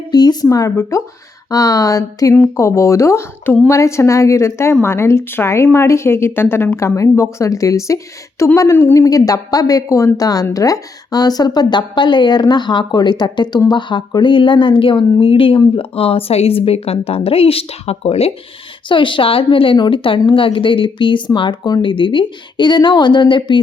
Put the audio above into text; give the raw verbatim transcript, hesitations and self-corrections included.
Piece ಮಾಡಿಬಿಟ್ಟು ತಿನ್ಕೋಬೋದು. ತುಂಬಾ ಚೆನ್ನಾಗಿರುತ್ತೆ. ಮನೇಲಿ ಟ್ರೈ ಮಾಡಿ ಹೇಗಿತ್ತಂತ ನನ್ನ ಕಮೆಂಟ್ ಬಾಕ್ಸಲ್ಲಿ ತಿಳಿಸಿ. ತುಂಬ ನನ್ಗೆ ನಿಮಗೆ ದಪ್ಪ ಬೇಕು ಅಂತ ಅಂದರೆ ಸ್ವಲ್ಪ ದಪ್ಪ ಲೇಯರ್ನ ಹಾಕ್ಕೊಳ್ಳಿ, ತಟ್ಟೆ ತುಂಬ ಹಾಕ್ಕೊಳ್ಳಿ. ಇಲ್ಲ ನನಗೆ ಒಂದು ಮೀಡಿಯಮ್ ಸೈಜ್ ಬೇಕಂತ ಅಂದರೆ ಇಷ್ಟು ಹಾಕ್ಕೊಳ್ಳಿ. ಸೊ ಇಷ್ಟಾದಮೇಲೆ ನೋಡಿ ತಣ್ಣಗಾಗಿದೆ, ಇಲ್ಲಿ ಪೀಸ್ ಮಾಡ್ಕೊಂಡಿದ್ದೀವಿ. ಇದನ್ನು ಒಂದೊಂದೇ ಪೀಸ್.